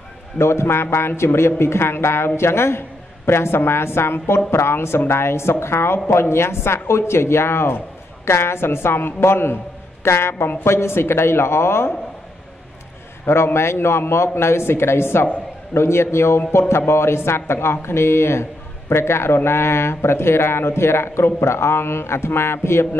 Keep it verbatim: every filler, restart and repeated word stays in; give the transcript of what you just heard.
ដោយអាត្មាបានជម្រាបពីខាងដើមអញ្ចឹងណា ព្រះសម្មាសម្ពុទ្ធព្រះអង្គសម្ដែងសុខោបញ្ញសឧច្ចយោ ការសន្សំបុណ្យ ការបំពេញសេចក្តីល្អ រមែងនាំមកនៅសេចក្តីសុខ។ ដោយញាតិញោមពុទ្ធបរិស័ទទាំងអស់គ្នា ព្រះករុណាព្រះថេរានុថេរៈគ្រប់ព្រះអង្គ អាត្មាភាព។